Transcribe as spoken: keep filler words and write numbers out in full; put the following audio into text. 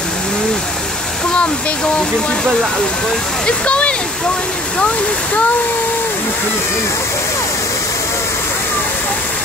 Come on, big old one. It's going, it's going, it's going, it's going.